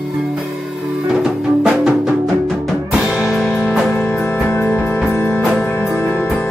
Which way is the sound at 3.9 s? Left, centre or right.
Left.